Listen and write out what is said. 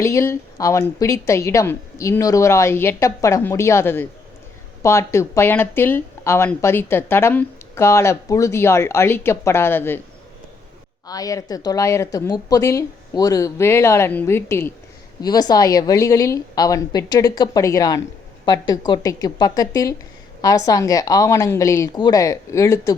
வெளியில் அவன் பிடித்த இடம் இன்னொருவரால் எட்டப்பட முடியாதது. பாட்டுப் பயணத்தில் அவன் பதித்த தடம் காலப் புழுதியால் அழிக்கப்படாதது. 1930இல் ஒரு வேளாளன் வீட்டில் விவசாய வெளிகளில் அவன் பெற்றெடுக்கப்படுகிறான். பட்டுக்கோட்டைக்குப் பக்கத்தில். அரசாங்க ஆவணங்களில் கூட எழுத்துப்.